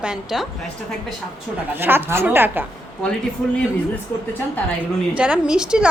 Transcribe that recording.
প্যান্টটা। প্রাইসটা থাকবে 700 টাকা। যারা 700 টাকা। কোয়ালিটি ফুল নিয়ে বিজনেস করতে চান, তারা এগুলো নিয়ে যারা মিষ্টি।